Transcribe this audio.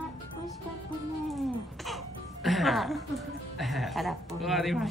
美味しかったね。空っぽ。終わりま。